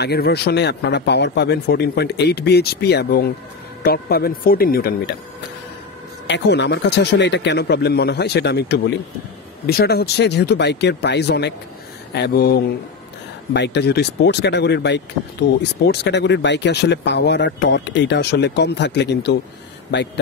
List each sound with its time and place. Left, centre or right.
0.0 s speech: left
6.2 s speech: left